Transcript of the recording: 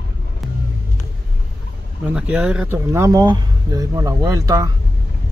Bueno, aquí ya retornamos, ya dimos la vuelta.